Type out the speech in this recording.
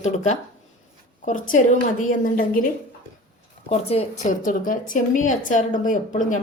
കൊടുക്കുക. കുറച്ച് എരിവ് മതി എന്നുണ്ടെങ്കിൽ കുറച്ച് ചേർത്ത് കൊടുക്കുക. ചെമ്മീൻ അച്ചാറിടുമ്പോൾ എപ്പോഴും.